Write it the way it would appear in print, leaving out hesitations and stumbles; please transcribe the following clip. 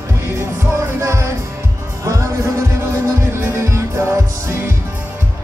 Waiting for tonight, running from the devil in the middle of the deep dark sea.